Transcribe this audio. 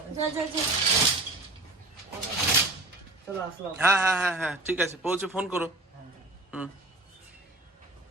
যা যা যা। চলো আসলাম। হ্যাঁ হ্যাঁ হ্যাঁ হ্যাঁ, ঠিক আছে, পৌঁছে ফোন করো। হুম।